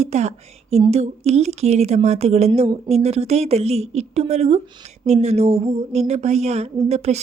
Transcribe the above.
ಇಂದು ಇಲ್ಲಿ ಕೇಳಿದ ಮಾತುಗಳನ್ನು ನಿನ್ನ ಹೃದಯದಲ್ಲಿ ಇಟ್ಟು ಮಲಗು. ನಿನ್ನ ನೋವು, ನಿನ್ನ ಭಯ, ನಿನ್ನ ಪ್ರಶ್ನೆ.